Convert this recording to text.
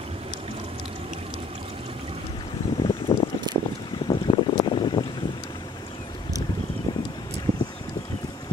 (no speech)